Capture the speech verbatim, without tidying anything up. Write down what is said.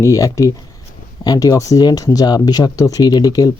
ই একটি অ্যান্টিঅক্সিডেন্ট যা বিষাক্ত ফ্রি রেডিকেল।